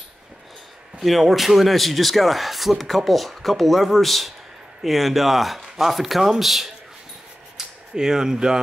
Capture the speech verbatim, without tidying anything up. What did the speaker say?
You know, it works really nice. You just gotta flip a couple, couple levers and uh, off it comes. And uh,